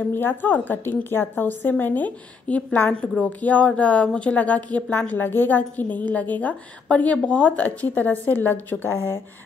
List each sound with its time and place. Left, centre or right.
0.1 s a woman's voice: left